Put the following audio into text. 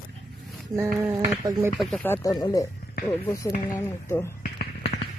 Na pag may pagkakataon uli, uubusin na namin to.